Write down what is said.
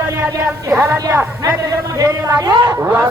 द्या, ह्याला द्या, नाही तर जन्म घेणे लागे.